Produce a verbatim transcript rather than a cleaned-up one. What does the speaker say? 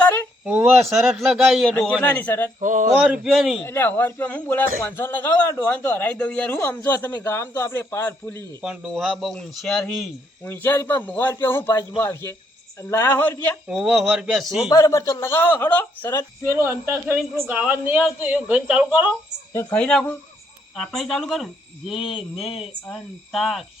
તારે? ઓવા શરત લગાવી એ ડોહાની. કેટલાની શરત? સો રૂપિયાની. એટલે સો રૂપિયા હું બોલાય, પાંચસો લગાવો, આ ડોહાને તો હરાઈ દઉં યાર. હું સમજો તમે, ગામ તો આપણે પાર ફૂલીએ. પણ ડોહા બહુ હોશિયાર હી. હોશિયારી પણ સો રૂપિયા હું પાંચમાં આવશે? અને લાયા સો રૂપિયા? ઓવા સો રૂપિયા સી. તો બરોબર, તો લગાવો હડો શરત. પેલો અંતાક્ષરી પેલું ગાવા નહીં આવતું, એ ગઈ ચાલુ કરો. તો ખાઈ નાખું, આપણે ચાલુ કરું. જે મેં અંતાક્ષ.